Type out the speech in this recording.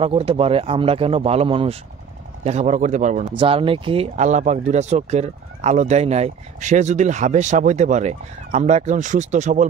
করতে পারে, আমরা কেন ভালো মানুষ লেখাপড়া করতে পারবো না? যার নাকি আল্লাহ পাক দুটা চোখের আলো দেয় নাই, সে যদি হাফেজ সাহেব হইতে পারে, আমরা একজন সুস্থ সবল।